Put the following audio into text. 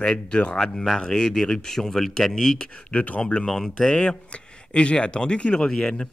De raz-de-marée, d'éruptions volcaniques, de tremblements de terre, et j'ai attendu qu'ils reviennent.